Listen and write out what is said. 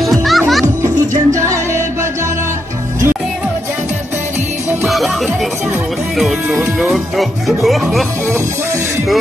No, no, no, no.